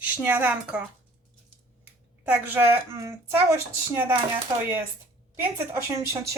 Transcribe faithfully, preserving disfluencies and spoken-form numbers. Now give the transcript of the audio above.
Śniadanko. Także mm, całość śniadania to jest pięćset osiemdziesiąt siedem.